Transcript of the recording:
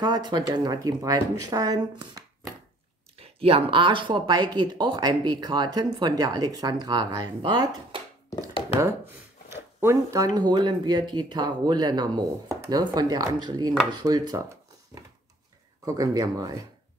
Cards von der Nadine Breitenstein. Die am Arsch vorbeigeht, auch ein B-Karten von der Alexandra Reinbart. Ne? Und dann holen wir die Tarot Lenormand, ne, von der Angelina Schulze. Gucken wir mal.